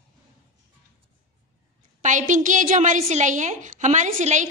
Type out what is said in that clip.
Piping की जो हमारी सिलाई है, हमारी सिलाई।